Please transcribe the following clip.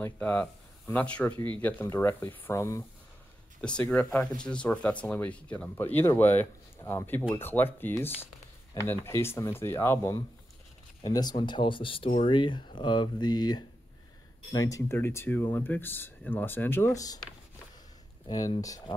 Like that. I'm not sure if you could get them directly from the cigarette packages or if that's the only way you could get them. But either way, people would collect these and then paste them into the album. And this one tells the story of the 1932 Olympics in Los Angeles. And